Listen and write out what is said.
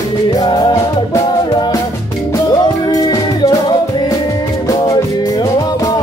Agbára lórí ìjọ mímọ́ yìí ọba.